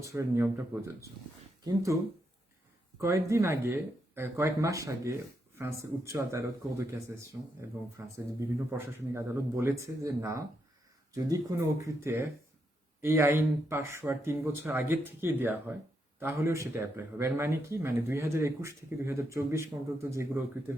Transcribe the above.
বছরের নিয়মটা প্রযোজ্য। কিন্তু কয়েকদিন আগে, কয়েক মাস আগে ফ্রান্সের উচ্চ আদালত Cour de cassation এবং ফ্রান্সের বিভিন্ন প্রশাসনিক আদালত বলেছে যে না, যদি কোনো OQTF এই আইন পাশ হওয়ার 3 বছর আগে থেকেই দেওয়া হয় তাহলেও সেটা অ্যাপ্লাই হবে। এর মানে কি? মানে 2021 থেকে 2024 পর্যন্ত যেগুলো OQTF